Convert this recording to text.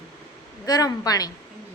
ગરમ પાણી.